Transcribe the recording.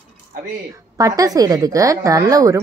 பட்டை செய்கிறதுக்கு நல்ல ஒரு